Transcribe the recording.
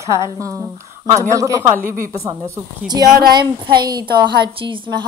खा लेती हूँ। हानिया को तो खाली भी पसंद है, सूखी जी। और I'm तो हर चीज़ में।